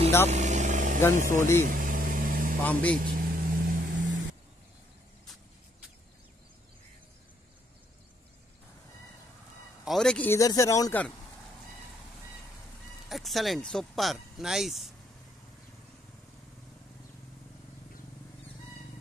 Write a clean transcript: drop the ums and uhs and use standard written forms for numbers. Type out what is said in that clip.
Of Ghansoli Palm Beach. और एक इधर से राउंड कर। Excellent, super, nice.